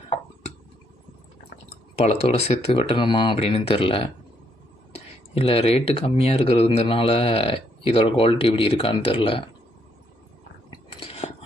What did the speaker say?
பழத்தோடு சேர்த்து வெட்டணுமா அப்படின்னு தெரில. இல்லை ரேட்டு கம்மியாக இருக்கிறதுங்கிறனால இதோட குவாலிட்டி இப்படி இருக்கான்னு தெரில.